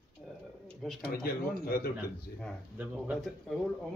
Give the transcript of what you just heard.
باش كنطحنوا. غادا وتتزيد. دابا.